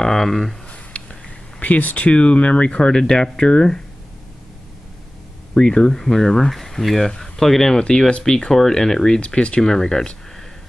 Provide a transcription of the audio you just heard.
PS2 memory card adapter, reader, whatever. You plug it in with the USB cord and it reads PS2 memory cards.